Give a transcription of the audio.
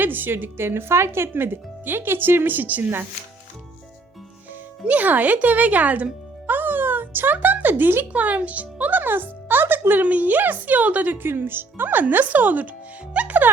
Düşürdüklerini fark etmedi diye geçirmiş içinden. Nihayet eve geldim. Aa, çantamda delik varmış. Olamaz. Aldıklarımın yarısı yolda dökülmüş. Ama nasıl olur? Ne kadar